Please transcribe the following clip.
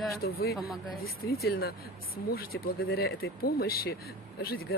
Что вы помогает. Действительно сможете благодаря этой помощи жить.